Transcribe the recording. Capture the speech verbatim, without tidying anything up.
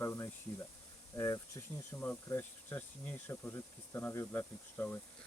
Pełnej sile. W wcześniejszym okresie, wcześniejsze pożytki stanowią dla tej pszczoły.